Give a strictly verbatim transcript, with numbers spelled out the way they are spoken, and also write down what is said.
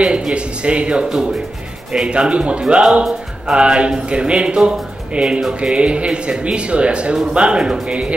dieciséis de octubre. Eh, cambios motivados al incremento en lo que es el servicio de aseo urbano, en lo que es